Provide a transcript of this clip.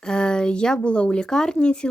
Я була у лікарні.